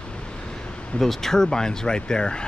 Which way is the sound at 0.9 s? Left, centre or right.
Centre.